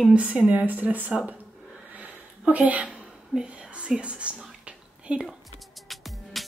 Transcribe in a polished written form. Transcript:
Vimsig när jag är stressad. Okej, vi ses snart. Hej då.